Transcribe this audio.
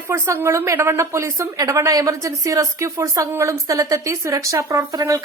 Force അംഗങ്ങളും എടവണ്ണ പോലീസും Edavanna emergency rescue force അംഗങ്ങളും സ്ഥലത്തെത്തി സുരക്ഷാ പ്രവർത്തനങ്ങൾ.